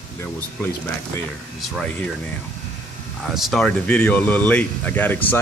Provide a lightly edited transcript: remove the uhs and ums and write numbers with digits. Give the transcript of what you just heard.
That was placed back there. It's right here now. I started the video a little late. I got excited.